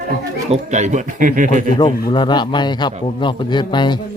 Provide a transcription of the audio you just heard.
ตกใจเบิด เพิ่นสิลงบูรณะใหม่ครับผมเนาะ ประเทศใหม่